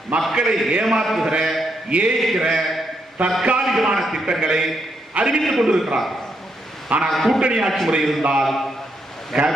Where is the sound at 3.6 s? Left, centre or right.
Centre.